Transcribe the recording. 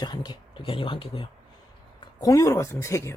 한 개, 두 개 아니고 한 개고요. 공유로 봤으면 세 개요.